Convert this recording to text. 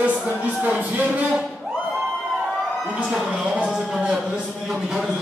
Es del disco Infierno, un disco que grabamos hace como 3,5 millones de